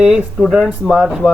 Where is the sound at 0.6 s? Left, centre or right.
Centre.